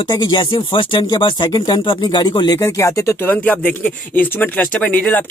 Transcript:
होता है कि जैसे हम फर्स्ट टर्न के बाद सेकंड टर्न पर अपनी गाड़ी को लेकर के आते हैं तो तुरंत ही आप देखेंगे इंस्ट्रूमेंट क्लस्टर पर नीडल आपकी।